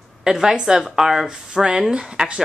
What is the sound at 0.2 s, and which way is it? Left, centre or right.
Speech, centre.